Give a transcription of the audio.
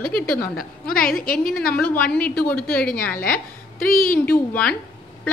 കിട്ടുന്നുണ്ട്. അതായത് എന്നിന് നമ്മൾ 1 ഇട്ട് കൊടുത്തു കഴിഞ്ഞാൽ 3 × 1.